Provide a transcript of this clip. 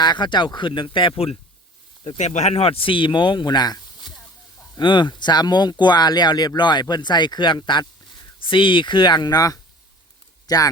เขาเจ้าขึ้นตั้งแต่พุ้น ตั้งแต่บ่ทันฮอด 4 โมงพุ้นน่ะ เออ 3 โมงกว่าแล้วเรียบร้อย เพิ่นใส่เครื่องตัดสี่เครื่องเนาะ จ้าง